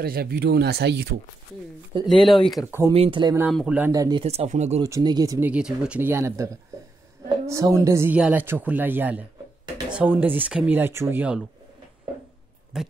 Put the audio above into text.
ደረጃ ቪዲዮውን አሳይቶ፣ ሌላው ይቅር comment ላይ ምናምን ሁሉ አንዳንድ የተጻፉ ነገሮችን negative negative ኦችን እያነበበ፣ ሰው እንደዚህ እያላቸው ሁላ እያለ፣ ሰው እንደዚህ እስከሚላቸው እያሉ።